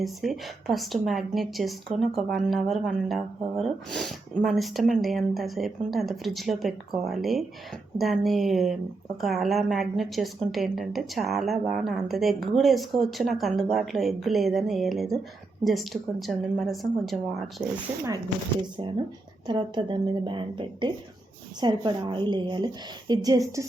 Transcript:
వేసి first magnet చేసుకొని ఒక 1 hour, 1.5 hour మన ఇష్టం అండి, ఎంతసేపు ఉంటే అంత ఫ్రిడ్జ్లో పెట్టుకోవాలి. దాన్ని ఒక అలా మ్యాగ్నేట్ చేసుకుంటే ఏంటంటే చాలా బాగా నానుతుంది. ఎగ్ కూడా వేసుకోవచ్చు, నాకు అందుబాటులో ఎగ్ లేదని వేయలేదు. జస్ట్ కొంచెం నిమ్మరసం, కొంచెం వాటర్ వేసి మ్యాగ్నేట్ చేశాను. తర్వాత దాని మీద బ్యాన్ పెట్టి సరిపడా ఆయిల్ వేయాలి. ఇది జస్ట్.